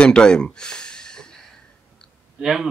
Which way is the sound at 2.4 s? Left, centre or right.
Centre.